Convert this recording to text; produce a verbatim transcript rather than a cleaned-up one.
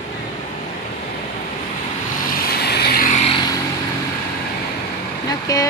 Nhớ kê.